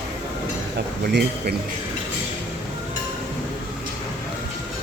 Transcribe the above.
ครับวันนี้เป็น